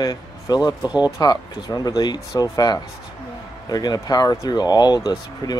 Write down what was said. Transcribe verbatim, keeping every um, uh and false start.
Fill up the whole top, because remember they eat so fast. Yeah. They're gonna power through all of this pretty